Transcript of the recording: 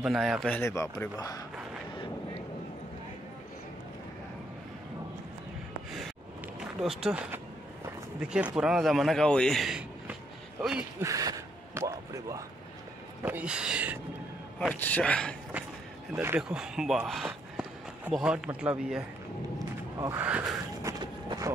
बनाया पहले, बाप रे बाप। दोस्तों देखिए पुराना ज़माना का वो ये, बाप रे बाप। अच्छा इधर देखो, वाह बहुत मतलब ये।